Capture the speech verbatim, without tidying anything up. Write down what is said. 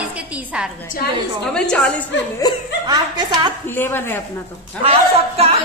के तीस हार गए, हमें चालीस मिले। आपके साथ लेवल है अपना तो। आप सबका।